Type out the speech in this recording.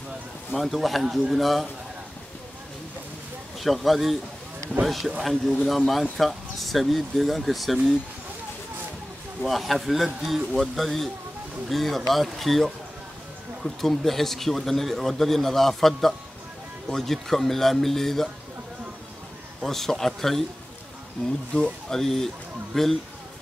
Maanta waxaan joognaa shaqadii meesha, waxaan joognaa maanta Sabiid, deegaanka Sabiid. Waa xafladdii waddadii geeda qaadkiyo kutunbixiskii, waddadii nadaafadda oo jidka milaamileyda oo socotay muddo adii bil.